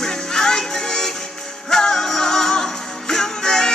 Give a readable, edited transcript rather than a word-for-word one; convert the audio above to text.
When I think of all you made.